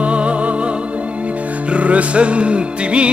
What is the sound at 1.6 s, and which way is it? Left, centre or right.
Music, right.